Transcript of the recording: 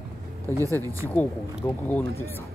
体型サイズ155の65の13。